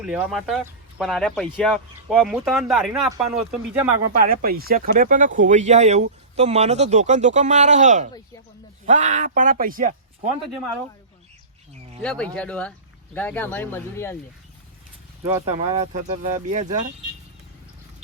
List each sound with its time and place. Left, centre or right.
0.0 s speech: centre
4.2 s speech: right
12.0 s speech: centre
15.2 s speech: centre
15.5 s speech: right